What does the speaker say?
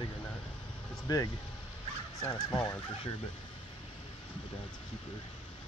Big or not. It's big. It's not a small one for sure, but I doubt it's a keeper.